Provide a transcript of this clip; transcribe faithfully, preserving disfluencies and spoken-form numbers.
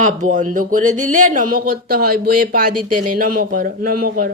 বন্ধ করে দিলে নম করতে হয়, বইয়ে পা দিতে নেই। নম করো, নম করো।